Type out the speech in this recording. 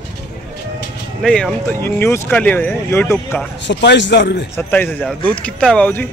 नहीं, हम तो न्यूज़ का लिए हैं, यूट्यूब का। 27,000 रुपये। 27,000। दूध कितना है बाबूजी?